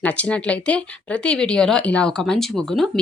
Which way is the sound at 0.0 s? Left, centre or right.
Centre.